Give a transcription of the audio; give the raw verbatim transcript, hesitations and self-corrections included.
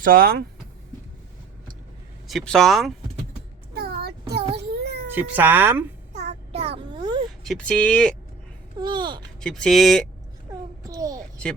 สอง สิบสอง สิบสาม สิบสี่ สิบสี่ สิบ